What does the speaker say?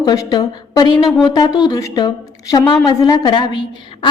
कष्ट, परी न होता तू दुष्ट, क्षमा मजला करावी.